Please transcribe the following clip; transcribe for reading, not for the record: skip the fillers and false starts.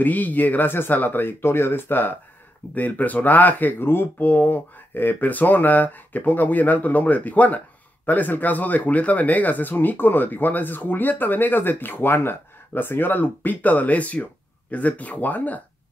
Brille gracias a la trayectoria del personaje, grupo, persona, que ponga muy en alto el nombre de Tijuana. Tal es el caso de Julieta Venegas, es un ícono de Tijuana. Dices Julieta Venegas de Tijuana, la señora Lupita D'Alessio, que es de Tijuana.